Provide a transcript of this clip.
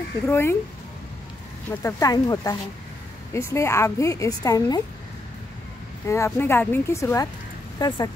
Growing मतलब time होता है, इसलिए आप भी इस टाइम में अपने गार्डनिंग की शुरुआत कर सकते।